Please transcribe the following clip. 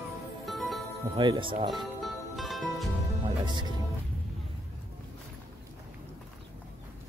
وهاي الأسعار مال الايس كريم.